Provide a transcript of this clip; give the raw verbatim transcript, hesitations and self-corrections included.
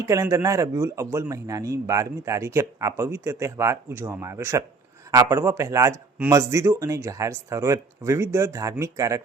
કેલેન્ડરના રબીઉલ અવ્વલ મહિનાની બારમી તારીખે આ પવિત્ર તહેવાર ઉજવવામાં આવે છે. આ પર્વ પહેલા જ મસ્જિદો અને જાહેર સ્થળોએ વિવિધ ધાર્મિક કાર્યક્રમ.